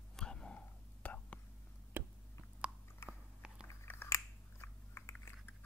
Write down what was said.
Vraiment partout.